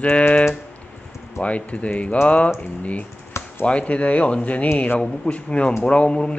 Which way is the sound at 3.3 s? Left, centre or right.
Left.